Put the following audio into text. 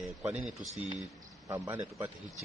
Kwa nini tusipambane tupate hichi?